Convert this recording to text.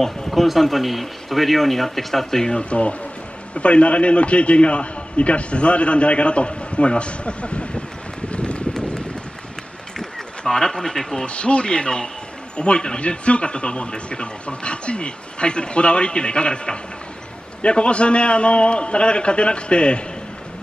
コンスタントに飛べるようになってきたというのと、やっぱり長年の経験が生かされたんじゃないかなと思います。改めてこう勝利への思いというのは非常に強かったと思うんですけども、その勝ちに対するこだわりっていうのはいかがですか。いや、ここ数年なかなか勝てなくて。